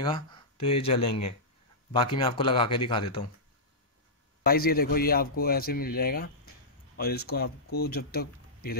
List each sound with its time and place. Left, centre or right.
0.0 s speech: centre
4.5 s speech: left